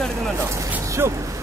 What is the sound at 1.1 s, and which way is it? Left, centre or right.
Speech, right.